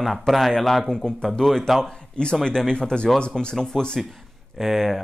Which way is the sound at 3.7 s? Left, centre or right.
Centre.